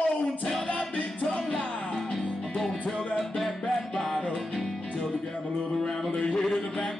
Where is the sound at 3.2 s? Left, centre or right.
Centre.